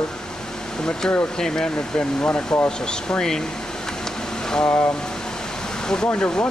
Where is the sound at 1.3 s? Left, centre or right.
Centre.